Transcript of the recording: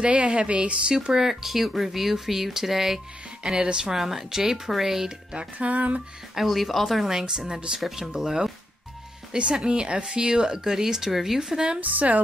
Today I have a super cute review for you today, and it is from jparade.com. I will leave all their links in the description below. They sent me a few goodies to review for them, so